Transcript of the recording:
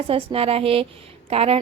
असणार आहे, कारण.